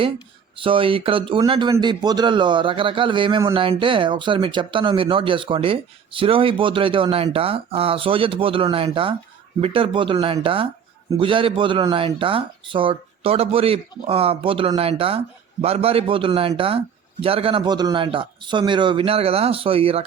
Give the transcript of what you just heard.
So ఇక్కడ ఉన్నటువంటి పోతులలో రకరకాలు ఏమేమి ఉన్నాయంటే ఒకసారి మీరు చెప్తాను, మీరు నోట్ చేసుకోండి. సిరోహి పోతులు అయితే ఉన్నాయంట, సోజత్ పోతులు ఉన్నాయంట, బిట్టర్ పోతులు ఉన్నాయంట, గుజారి పోతులు ఉన్నాయంట, సో తోటపూరి పోతులు ఉన్నాయంట, బర్బారీ పోతులు ఉన్నాయంట, జార్ఖానా పోతులు ఉన్నాయంట. సో మీరు విన్నారు కదా. సో ఈ రక